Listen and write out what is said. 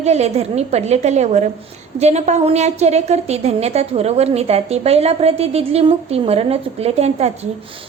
गेले, धरणी पडले कलेवर. जन पाहुणे आश्चर्य करती, धन्यता थोर वर्णिता. ती बैला प्रती दिदली मुक्ती, मरण चुकले त्यांताची.